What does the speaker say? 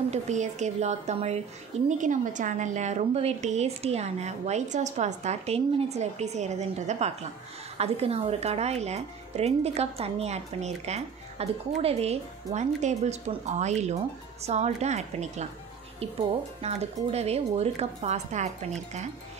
To PSK vlog Tamil. இன்றைக்கி நம்ம சேனலில் ரொம்பவே டேஸ்டியான white sauce pasta 10 மினிட்ஸில் எப்படி செய்கிறதுன்றதை பார்க்கலாம். அதுக்கு நான் ஒரு கடாயில் 2 கப் தண்ணி ஆட் பண்ணியிருக்கேன். அது கூடவே 1 டேபிள் ஸ்பூன் ஆயிலும் சால்ட்டும் ஆட் பண்ணிக்கலாம். இப்போது நான் அது கூடவே 1 cup pasta add பண்ணியிருக்கேன்.